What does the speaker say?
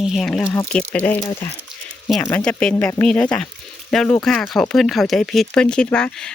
นี่แห้งแล้ว เฮาเก็บไปได้แล้วจ้ะ เนี่ยมันจะเป็นแบบนี้เด้อจ้ะ แล้วลูกค้าเพิ่นเข้าใจผิด เพิ่นคิดว่า